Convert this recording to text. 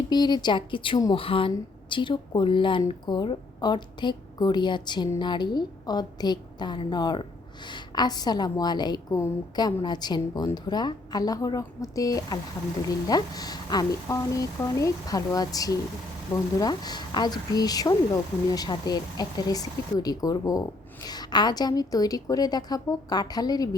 পৃথিবীর যা কিছু মহান চিরকল্যাণকর, অর্ধেক গড়িয়াছেন নারী, অর্ধেক তার নর। আসসালামু আলাইকুম, কেমন আছেন বন্ধুরা? আল্লাহর রহমতে আলহামদুলিল্লাহ আমি অনেক অনেক ভালো আছি। বন্ধুরা, আজ ভীষণ লোভনীয় স্বাদের একটা রেসিপি তৈরি করব। আজ আমি তৈরি করে দেখাবো কাঁঠালের।